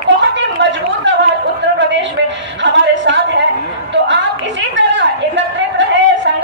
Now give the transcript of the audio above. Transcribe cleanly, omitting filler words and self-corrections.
बहुत ही मजबूत आवाज उत्तर प्रदेश में हमारे साथ है। तो आप इसी तरह एकत्रित रहे।